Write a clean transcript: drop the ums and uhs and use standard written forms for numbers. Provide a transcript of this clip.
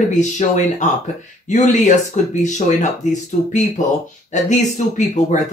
Be showing up. You Leos could be showing up these two people, that these two people were